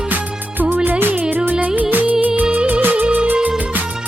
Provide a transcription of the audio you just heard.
పూల ఏరులై.